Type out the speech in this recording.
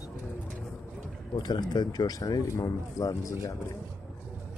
O tərəfdən görsənir imamlarımızın qəbri.